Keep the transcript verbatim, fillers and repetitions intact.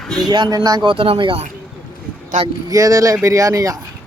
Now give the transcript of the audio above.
బిర్యానీ తిన్నాక పోతున్నాం ఇక, తగ్గేదేలే బిర్యానీ ఇక.